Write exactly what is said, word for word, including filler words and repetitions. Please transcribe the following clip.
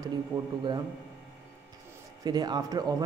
three four two gram. फिर है after over.